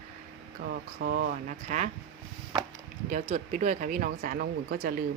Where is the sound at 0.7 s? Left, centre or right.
Right.